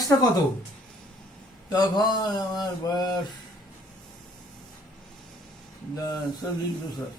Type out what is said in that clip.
কত? তখন আমার বয়স 40 বছর।